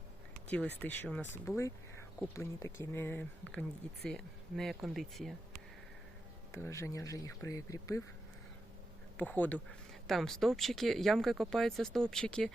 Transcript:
Ті листи, що у нас були, куплені такі, не кондиція. То Женя вже їх прикріпив по ходу. Там стовпчики, ямки копаються, стовпчики.